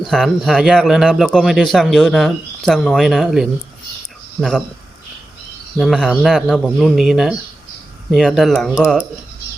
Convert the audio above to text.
หายากแล้วนะครับ แล้วก็ไม่ได้สร้างเยอะนะ สร้างน้อยนะเหรียญ นะครับ นะมหาอำนาจนะผมรุ่นนี้นะ เนี่ยด้านหลังก็